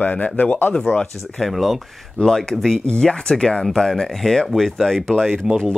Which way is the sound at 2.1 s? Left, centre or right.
Centre.